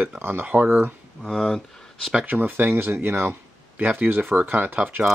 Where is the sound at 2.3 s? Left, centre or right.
Right.